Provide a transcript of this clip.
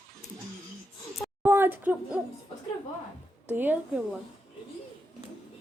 Давай, открой. Ну, Открывай. Ти відкривай.